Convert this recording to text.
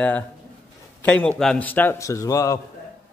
Yeah. Came up them steps as well.